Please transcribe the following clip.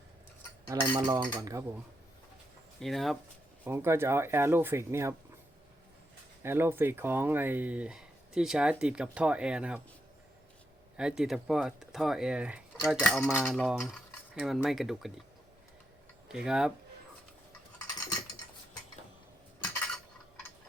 อะไรมาลองก่อนครับผม นี่นะครับ ผมก็จะเอา Aeroflex นี่ครับ Aeroflex ของไอ ที่ใช้ติดกับท่อแอร์นะครับ ใช้ติดกับท่อแอร์ก็จะเอามาลองให้มันไม่กระดุกกระดิก โอเคครับ